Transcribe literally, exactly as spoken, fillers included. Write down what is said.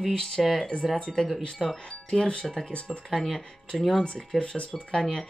Oczywiście z racji tego, iż to pierwsze takie spotkanie czyniących, pierwsze spotkanie